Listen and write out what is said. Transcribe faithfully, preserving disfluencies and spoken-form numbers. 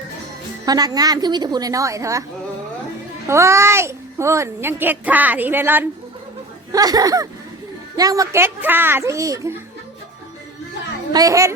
พนักงานคือมีแต่ผู้น้อยๆเถอะวะ เฮ้ยโหนยังเก๊กท่าอีกเลยลอน ยังมาเก๊กท่าซะอีก ให้เห็น.